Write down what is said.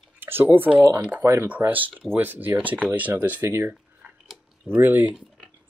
So overall, I'm quite impressed with the articulation of this figure. Really